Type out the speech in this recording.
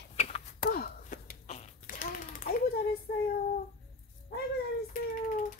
자, 아이고 잘했어요. 아이고 잘했어요.